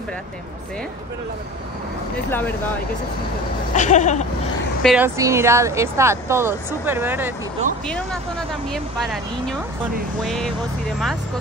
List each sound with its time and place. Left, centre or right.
3.7 s a sound: left
4.8 s speech: centre
7.8 s speech: centre